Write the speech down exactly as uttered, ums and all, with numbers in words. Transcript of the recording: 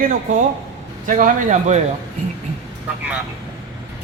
해놓고 제가 화면이 안 보여요. 잠깐만.